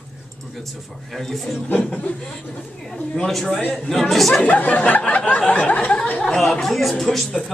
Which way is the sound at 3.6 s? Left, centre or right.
Left.